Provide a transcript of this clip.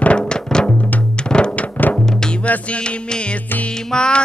ඉවසීමේ සීමා.